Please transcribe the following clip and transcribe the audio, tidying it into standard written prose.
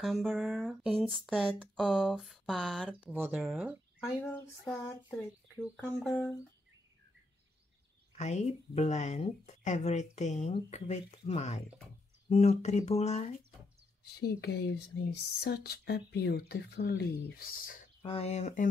Cucumber instead of part water. I will start with cucumber. I blend everything with my NutriBullet. She gives me such a beautiful leaves. I am